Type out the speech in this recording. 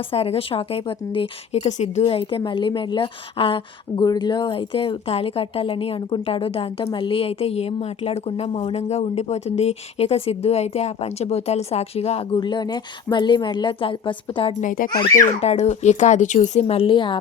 ఒక్కసారిగా షాక్ అయిపోతుంది. ఇక సిద్ధు అయితే మళ్ళీ మెడలో ఆ గుడిలో అయితే తాళి కట్టాలని అనుకుంటాడు. దాంతో మళ్ళీ అయితే ఏం మాట్లాడకుండా మౌనంగా ఉండిపోతుంది. ఇక సిద్ధు అయితే ఆ పంచభూతాల సాక్షిగా ఆ గుడిలోనే మళ్ళీ మెడలో పసుపు తాడునైతే కడుతూ ఉంటాడు. ఇక అది చూసి మళ్ళీ.